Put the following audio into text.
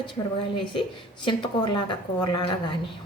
పచ్చిమిరపకాయలు వేసి చింతకూరలాగా కూరలాగా కానీ.